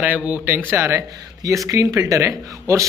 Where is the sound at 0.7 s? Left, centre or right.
Right.